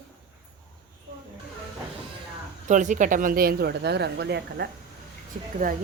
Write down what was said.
ತುಳಸಿ ಕಟ್ಟೆ ಮುಂದೆ ಏನು ದೊಡ್ಡದಾಗಿ ರಂಗೋಲಿ ಹಾಕಲ್ಲ, ಚಿಕ್ಕದಾಗಿ.